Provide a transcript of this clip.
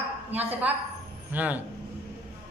यहाँ से भाग। हाँ।